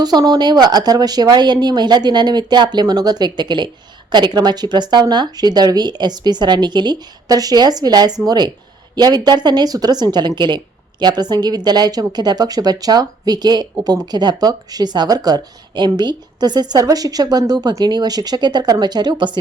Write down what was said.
सोनवणे व अथर्व शेवाळे यांनी महिला दिनानिमित्त आपले मनोगत व्यक्त केले. कार्यक्रमाची प्रस्तावना श्री दळवी SP सरांनी केली, तर श्रेयस विलास मोरे या विद्यार्थ्यांनी सूत्रसंचालन केले. याप्रसंगी विद्यालयाचे मुख्याध्यापक श्री बच्छाव VK, उपमुख्याध्यापक श्री सावरकर MB तसेच सर्व शिक्षक बंधू भगिनी व शिक्षकेतर कर्मचारी उपस्थित.